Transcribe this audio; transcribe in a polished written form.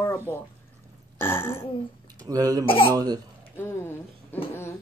Horrible. Literally, my nose is.